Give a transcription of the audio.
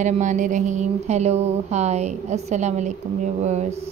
Rahim. Hello, hi, Assalamu alaikum viewers.